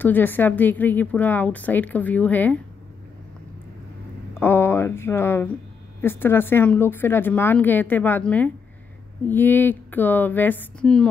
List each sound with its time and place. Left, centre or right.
0.0 s a woman's voice: centre
4.3 s a woman's voice: centre